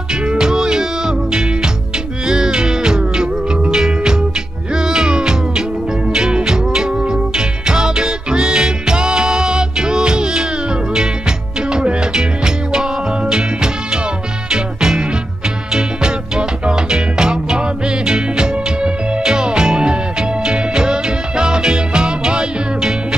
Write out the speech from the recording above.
To you, to you, you. Happy Christmas to you, to everyone. Christmas coming back for me. Oh, yeah. It's coming back for you.